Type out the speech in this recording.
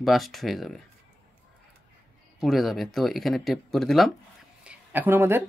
Bast হয়ে যাবে, পুড়ে যাবে। তো এখানে টেপ করে দিলাম। এখন আমাদের